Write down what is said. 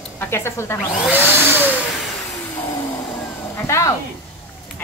और कैसे फूलता है हटाओ।